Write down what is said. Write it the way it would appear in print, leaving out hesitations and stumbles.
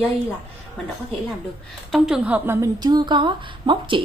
Giây là mình đã có thể làm được. Trong trường hợp mà mình chưa có móc chỉ.